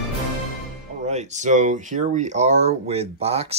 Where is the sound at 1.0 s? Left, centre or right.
Right.